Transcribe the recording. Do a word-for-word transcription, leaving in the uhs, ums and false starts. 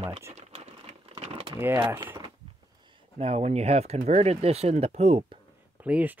Much. Yes. Now, when you have converted this into poop, please